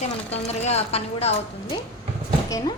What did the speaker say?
మనకు తొందరగా పని కూడా అవుతుంది. ఓకేనా?